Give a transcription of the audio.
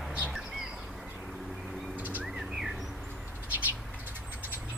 (no speech)